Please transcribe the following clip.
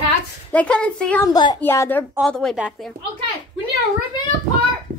They couldn't see them, but yeah, they're all the way back there. Okay, we need to rip it apart.